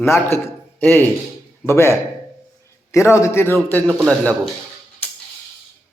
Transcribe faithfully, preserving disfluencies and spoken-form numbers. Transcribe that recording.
नाटक ए बब्या, ते राहू दे, ते राहू, ते नको नादी लागू.